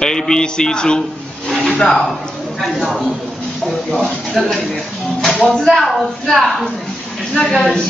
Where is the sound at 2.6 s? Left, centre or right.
Centre.